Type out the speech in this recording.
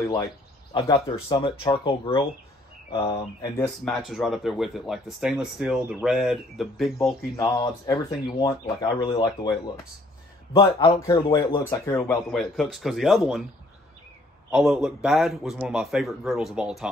Like, I've got their Summit charcoal grill, and this matches right up there with it. Like the stainless steel, the red, the big bulky knobs, everything you want. Like, I really like the way it looks. But I don't care the way it looks. I care about the way it cooks, because the other one, although it looked bad, was one of my favorite griddles of all time.